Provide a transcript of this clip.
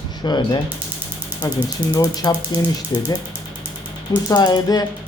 Şöyle. Bakın, şimdi o çap genişledi. Bu sayede.